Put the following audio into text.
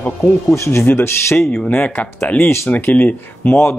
Com o custo de vida cheio, né, capitalista, naquele modo.